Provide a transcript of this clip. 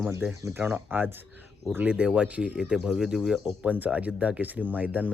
मध्ये मित्रांनो, आज उरली देवाची येथे भव्य दिव्य ओपनचं अजितदा केसरी मैदान.